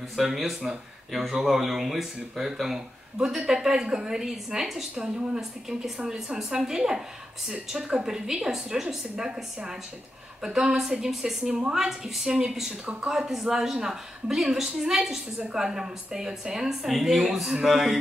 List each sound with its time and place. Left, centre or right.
0.1 s speech: centre
4.9 s a woman's voice: right
5.7 s speech: centre
8.8 s a woman's voice: centre
11.0 s speech: centre